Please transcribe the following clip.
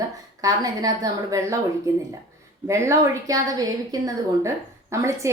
കാരണം ഇതിനകത്ത് നമ്മൾ വെള്ളം ഒഴിക്കുന്നില്ല. വെള്ളം ഒഴിക്കാതെ വേവിക്കുന്നത് കൊണ്ട് നമ്മൾ.